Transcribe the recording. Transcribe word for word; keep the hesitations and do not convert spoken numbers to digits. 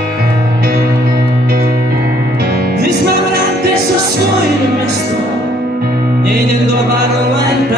Dnes mám rande so svojím mestom, nejdem do baru len.